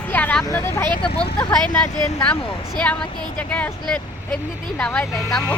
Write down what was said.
আর আপনাদের ভাইয়াকে বলতে হয় না যে নামো, সে আমাকে এই জায়গায় আসলে এমনিতেই নামায় দেয়, নামো।